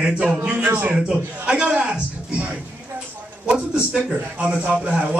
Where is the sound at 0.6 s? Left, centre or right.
Right.